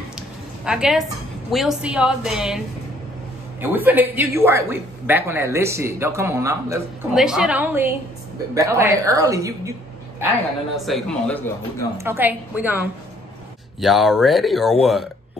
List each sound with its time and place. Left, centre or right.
0.7 s a woman's voice: centre
3.7 s a woman's voice: centre
10.9 s a woman's voice: centre
12.0 s a woman's voice: centre